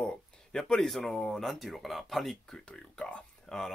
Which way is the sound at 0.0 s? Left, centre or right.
Centre.